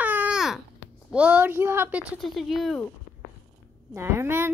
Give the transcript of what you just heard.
What happened to you? Iron Man?